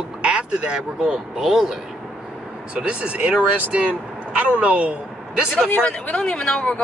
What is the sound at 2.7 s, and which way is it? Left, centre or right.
Speech, right.